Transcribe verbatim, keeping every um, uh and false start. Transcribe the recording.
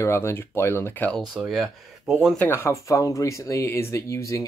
Rather than just boiling the kettle, so yeah. But one thing I have found recently is that using